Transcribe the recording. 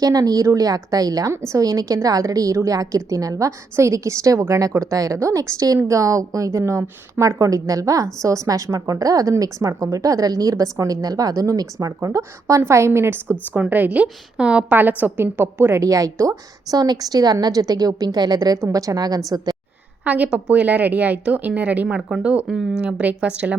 ನಾನು ಈರುಳ್ಳಿ ಹಾಕ್ತಾ ಇಲ್ಲ. ಸೊ ಏನಕ್ಕೆ ಅಂದರೆ ಆಲ್ರೆಡಿ ಈರುಳ್ಳಿ ಹಾಕಿರ್ತೀನಲ್ವ, ಸೊ ಇದಕ್ಕಿಷ್ಟೇ ಒಗ್ಗರಣೆ ಕೊಡ್ತಾ ಇರೋದು. ನೆಕ್ಸ್ಟ್ ಏನು ಇದನ್ನು ಮಾಡ್ಕೊಂಡಿದ್ನಲ್ವ, ಸೊ ಸ್ಮ್ಯಾಶ್ ಮಾಡಿಕೊಂಡ್ರೆ ಅದನ್ನು ಮಿಕ್ಸ್ ಮಾಡ್ಕೊಂಬಿಟ್ಟು ಅದರಲ್ಲಿ ನೀರು ಬಸ್ಕೊಂಡಿದ್ನಲ್ವ ಅದನ್ನು ಮಿಕ್ಸ್ ಮಾಡಿಕೊಂಡು ಒಂದು 5 ಮಿನಿಟ್ಸ್ ಕುದಿಸ್ಕೊಂಡ್ರೆ ಇಲ್ಲಿ ಪಾಲಕ್ ಸೊಪ್ಪಿನ ಪಪ್ಪು ರೆಡಿ ಆಯಿತು. ಸೊ ನೆಕ್ಸ್ಟ್ ಇದು ಅನ್ನ ಜೊತೆಗೆ ಉಪ್ಪಿನಕಾಯಿ ಎಲ್ಲಾದರೆ ತುಂಬ ಚೆನ್ನಾಗಿ ಅನಿಸುತ್ತೆ. ಹಾಗೆ ಪಪ್ಪು ಎಲ್ಲ ರೆಡಿ ಆಯಿತು. ಇನ್ನು ರೆಡಿ ಮಾಡಿಕೊಂಡು ಬ್ರೇಕ್ಫಾಸ್ಟ್ ಎಲ್ಲ.